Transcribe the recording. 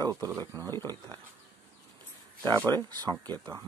ଉତ୍ତର ଦକ୍ଷିଣ ହୋଇ ରହିଥାଏ। ତାପରେ ସଂକେତ।